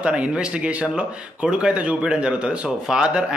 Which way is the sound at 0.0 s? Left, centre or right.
Right.